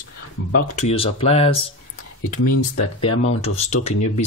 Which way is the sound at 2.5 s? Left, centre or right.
Left.